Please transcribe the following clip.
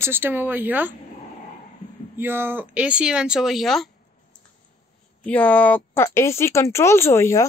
System over here, your AC vents over here, your AC controls over here.